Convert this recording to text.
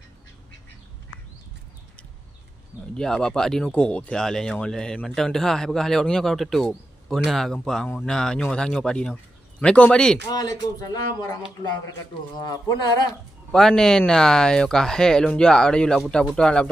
Jak bak Pak Din ukôb siat lé nyoe lé mantong teuhah peugah lé ureueng nyoe ka teutôp. Oh na gampang, oh na nyoe sang nyoe Pak Din nyoe. Assalamualaikum Pak Din. Waalaikumsalam warahmatullahi wabarakatuh. Ha, peue na dah? Pane na yo ka hék lôn jak laju lak puta-puta, lak.